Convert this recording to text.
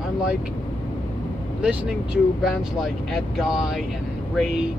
I'm like listening to bands like Edguy and Rage.